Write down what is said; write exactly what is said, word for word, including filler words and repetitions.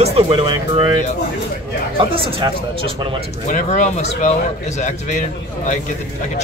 This is the Widow Anchor, right? Yep. How'd this attach that just when it went to grave? Whenever um, a spell is activated, I get the I can.